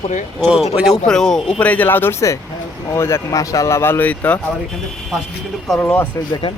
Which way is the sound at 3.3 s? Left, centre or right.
Left.